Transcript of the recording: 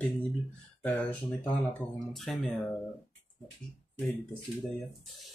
Pénible. J'en ai pas un là pour vous montrer, mais il est passé où d'ailleurs?